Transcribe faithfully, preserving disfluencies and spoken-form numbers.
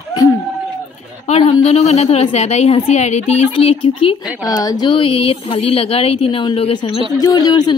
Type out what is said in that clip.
और हम दोनों को ना थोड़ा ज़्यादा ही हंसी आ रही थी, इसलिए क्योंकि जो ये थाली लगा रही थी ना उन लोगों के सर में, तो ज़ोर ज़ोर से।